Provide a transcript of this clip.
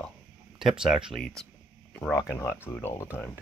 Tips actually eats rockin' hot food all the time.